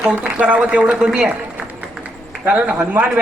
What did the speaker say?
कौतुक करावं तेवढं कमी आहे, कारण हनुमान.